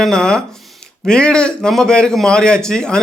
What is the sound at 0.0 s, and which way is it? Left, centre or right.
A man's voice, centre.